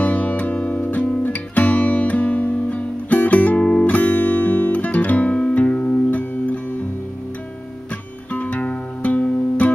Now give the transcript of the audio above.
(no speech)